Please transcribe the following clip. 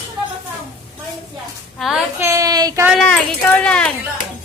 Okay, ikaw lang, ikaw lang.